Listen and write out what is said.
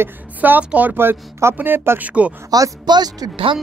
साफ तौर पर अपने पक्ष को स्पष्ट ढंग।